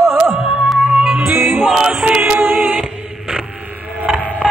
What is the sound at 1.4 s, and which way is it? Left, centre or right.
Music, right.